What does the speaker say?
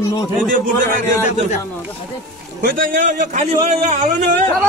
खोइ त यो खाली हो, यो हालो न।